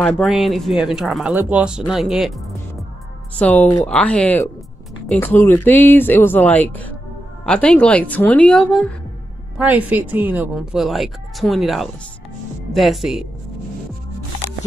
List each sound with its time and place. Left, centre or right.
0.0 s speech: centre